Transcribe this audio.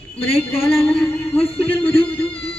मला एक कॉल आला हॉस्पिटलमधून.